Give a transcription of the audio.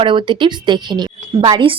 পরবর্তী টিপস দেখে নিই। বাড়ির।